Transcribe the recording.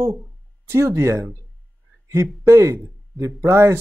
Till the end. He paid the price.